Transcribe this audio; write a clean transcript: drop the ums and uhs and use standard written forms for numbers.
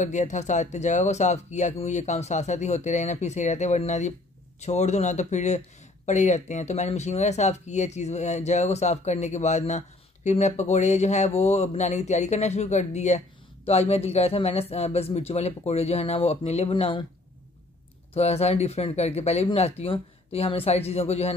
कर दिया था, साथ जगह को साफ़ किया, क्योंकि ये काम साथ साथ ही होते रहे ना, फिर सही रहते, वरना ये छोड़ दो ना तो फिर पड़े ही रहते हैं। तो मैंने मशीन वगैरह साफ़ की है, चीज़ जगह को साफ़ करने के बाद ना फिर मैं पकौड़े जो है वो बनाने की तैयारी करना शुरू कर दी है। तो आज मेरा दिल कर रहा था मैंने बस मिर्ची वाले पकौड़े जो है ना वो अपने लिए बनाऊँ, थोड़ा सा डिफरेंट करके, पहले भी बनाती हूँ। तो ये हमने सारी चीज़ों को जो है।